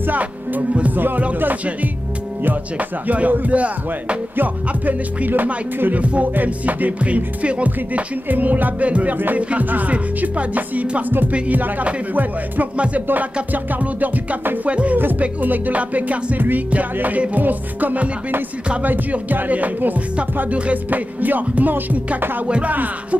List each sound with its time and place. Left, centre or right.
0.0 s music: right
0.9 s speech: right
2.4 s music: right
4.4 s speech: right
7.4 s music: right
9.7 s music: right
11.0 s speech: right
12.7 s music: right
13.1 s speech: right
15.1 s music: right
16.3 s speech: right
16.7 s music: right
18.8 s speech: right